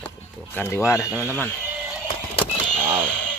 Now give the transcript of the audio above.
Kumpulkan di wadah teman-teman. Wow.